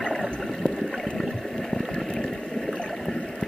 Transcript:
(no speech)